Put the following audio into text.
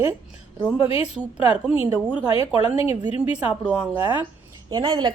ரொம்பவே சூப்பராக இருக்கும். இந்த ஊறுகாயை குழந்தைங்க விரும்பி சாப்பிடுவாங்க. ஏன்னா இதில்